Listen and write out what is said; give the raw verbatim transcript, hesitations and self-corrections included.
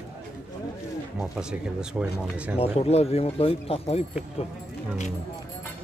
Mototsiklni so'yman desangiz. Motorlar remontlanib, taxlanib turibdi. Hmm.